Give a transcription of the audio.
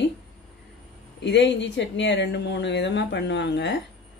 இதே இஞ்சி சட்னியை 2-3 விதமாக பண்ணுவாங்க.